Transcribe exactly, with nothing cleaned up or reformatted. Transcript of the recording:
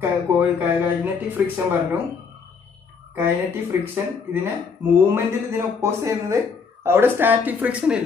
Kinetic friction പറഞ്ഞു. Kinetic friction ഇതിനെ മൂവ്മെന്റിൽ ഇതിനെ ഒപ്പോസ് ചെയ്യുന്നത്, അവിടെ സ്റ്റാറ്റിക് ഫ്രിക്ഷൻ ഇല്ല.